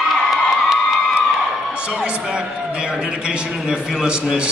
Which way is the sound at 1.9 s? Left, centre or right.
Centre.